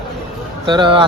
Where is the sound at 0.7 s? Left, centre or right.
Centre.